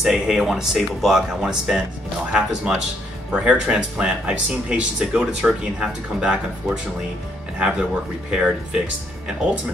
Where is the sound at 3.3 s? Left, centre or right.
Right.